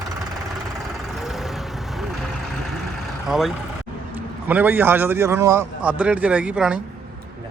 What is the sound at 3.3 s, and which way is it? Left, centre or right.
A man's voice, centre.